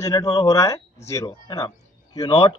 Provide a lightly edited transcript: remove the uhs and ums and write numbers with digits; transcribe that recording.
Generate हो रहा है? जीरो, है ना। Q naught.